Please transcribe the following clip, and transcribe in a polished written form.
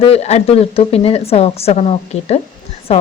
അത് എടുത്തു. പിന്നെ സോക്സൊക്കെ നോക്കിയിട്ട്.